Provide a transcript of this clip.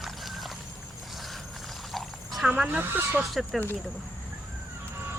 সামান্য একটু সর্ষের তেল দিয়ে দেবো।